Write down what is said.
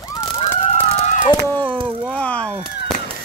Oh, wow.